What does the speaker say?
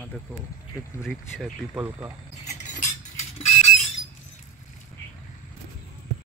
देखो एक वृक्ष है पीपल का।